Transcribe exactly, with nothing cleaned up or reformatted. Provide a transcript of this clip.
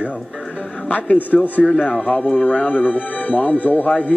I can still see her now hobbling around in her mom's old high heels.